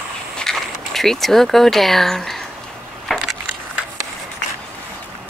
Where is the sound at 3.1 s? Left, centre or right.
Centre.